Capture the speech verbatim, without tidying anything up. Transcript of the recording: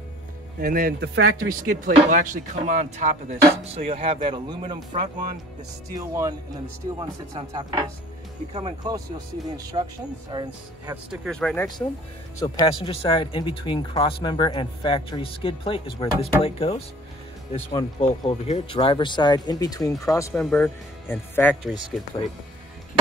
And then the factory skid plate will actually come on top of this. So you'll have that aluminum front one, the steel one, and then the steel one sits on top of this. If you come in close, you'll see the instructions are in, have stickers right next to them. So passenger side in between cross member and factory skid plate is where this plate goes. This one bolt over here, driver's side in between cross member and factory skid plate.